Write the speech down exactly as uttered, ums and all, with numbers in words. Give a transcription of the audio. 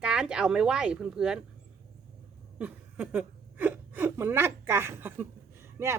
การจะเอาไม่ไหวเพื่อนๆ มันนักการ เนี่ย